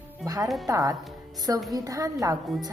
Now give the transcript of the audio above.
भारतात संविधान लागू.